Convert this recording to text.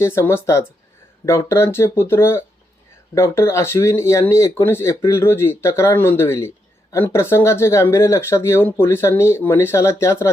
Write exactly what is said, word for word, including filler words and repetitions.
समजताच डॉक्टरांचे पुत्र डॉक्टर अश्विन यांनी एकोणीस एप्रिल रोजी तक्रार नोंदविली आणि प्रसंगाचे गांभीर्य लक्षात घेऊन पोलिसांनी मनीषाला त्याच.